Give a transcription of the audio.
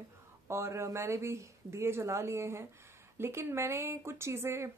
और मैंने भी दिए जला लिए हैं, लेकिन मैंने कुछ चीज़ें।